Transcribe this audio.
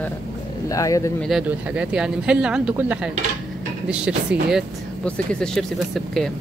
لاعياد الميلاد والحاجات، يعني محل عنده كل حاجة. دي الشيبسيات، بص كيس الشيبسي بس بكام.